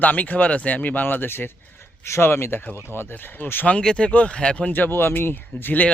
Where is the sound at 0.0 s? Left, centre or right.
Left.